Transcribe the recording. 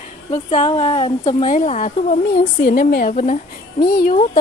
ลูกสาวว่า อันสมัยหล้าคือบ่มีจั่งซี้แน่แม่ เพิ่นนะ มีอยู่ แต